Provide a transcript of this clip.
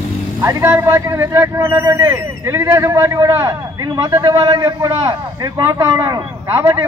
అధికార పార్టీకి వ్యతిరేకంగా ఉన్నటువంటి తెలుగుదేశం పార్టీ కూడా దీనికి మద్దతు ఇవ్వాలని చెప్పి కూడా నేను కోరుతా ఉన్నాను. కాబట్టి.